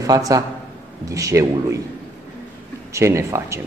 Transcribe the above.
Fața ghișeului. Ce ne facem?